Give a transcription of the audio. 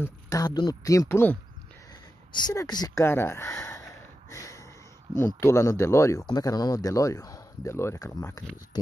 Montado no tempo, não? Será que esse cara montou lá no Delório? Como é que era o nome do Delório? Delório, aquela máquina do tempo.